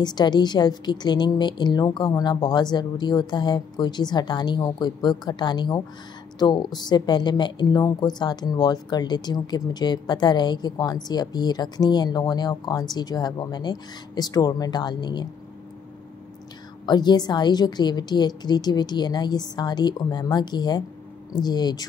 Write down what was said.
Study shelf की cleaning में इन लोगों का होना बहुत ज़रूरी होता है। कोई चीज़ हटानी हो, कोई बुक हटानी हो, तो उससे पहले मैं इन लोगों को साथ इन्वॉल्व कर लेती हूँ कि मुझे पता रहे कि कौन सी अभी रखनी है इन लोगों ने और कौन सी जो है वो मैंने स्टोर में डालनी है। और ये सारी जो क्रिएटिविटी है ना, ये सारी उमैमा की है। ये।